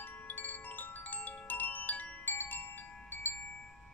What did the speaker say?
(no speech)